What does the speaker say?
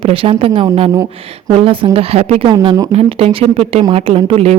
ప్రశాంతంగా ఉన్నాను, ఉల్లాసంగా హ్యాపీగా ఉన్నాను. నన్ను టెన్షన్ పెట్టే మాటలు అంటూ లేవు.